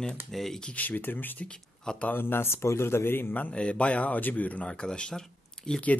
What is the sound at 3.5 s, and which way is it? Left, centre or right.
Speech, left.